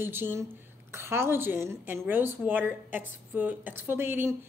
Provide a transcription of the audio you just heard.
Aging Collagen and Rose Water Exfoliating.